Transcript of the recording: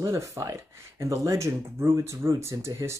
Solidified, and the legend grew its roots into history.